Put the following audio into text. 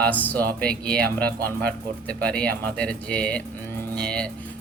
সোয়াপে গিয়ে আমরা কনভার্ট করতে পারি আমাদের যে।